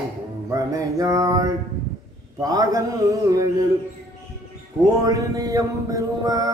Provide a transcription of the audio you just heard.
கும்பனையாள் பாகன் எழில் கோளிலியம்பெருமா.